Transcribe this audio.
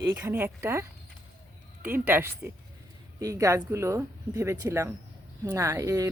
এইখানে একটা, তিনটা আসছে। এই গাছগুলো ভেবেছিলাম না।